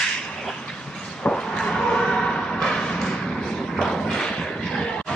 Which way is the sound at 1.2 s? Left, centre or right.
Centre.